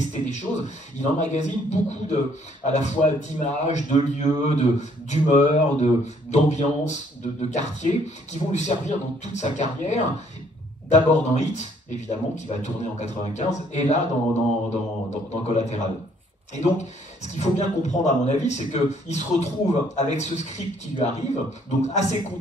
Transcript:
Des choses. Il emmagasine beaucoup à la fois d'images, de lieux, d'humeur, d'ambiance, de quartiers, qui vont lui servir dans toute sa carrière. D'abord dans Heat, évidemment, qui va tourner en 95, et là dans Collateral. Et donc, ce qu'il faut bien comprendre, à mon avis, c'est qu'il se retrouve avec ce script qui lui arrive, donc assez